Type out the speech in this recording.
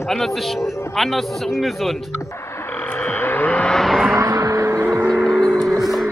Anders ist ungesund.